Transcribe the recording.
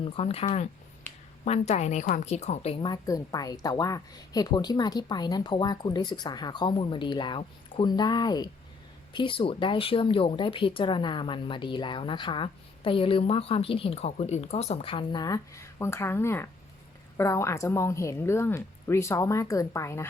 ค่อนข้าง มั่นใจในความคิดของตัวเองมากเกินไป แต่ว่าเหตุผลที่มาที่ไปนั่นเพราะว่าคุณได้ศึกษาหาข้อมูลมาดีแล้ว คุณได้ พิสูจน์ได้เชื่อมโยงได้พิจารณามันมาดีแล้วนะคะแต่อย่าลืมว่าความคิดเห็นของคนอื่นก็สำคัญนะ บางครั้งเนี่ย เราอาจจะมองเห็นเรื่อง result มากเกินไปนะคะ